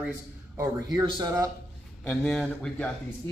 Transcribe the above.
Over here set up, and then we've got these